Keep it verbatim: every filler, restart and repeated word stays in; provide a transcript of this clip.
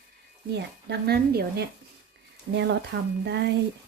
เนี่ยดังนั้นเดี๋ยวเนี่ย เนี่ยเราทำได้